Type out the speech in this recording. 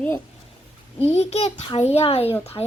이게 다이아예요.